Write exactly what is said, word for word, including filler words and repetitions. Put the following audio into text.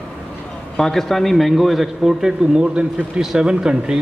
Pakistani mango is exported to more than fifty-seven countries.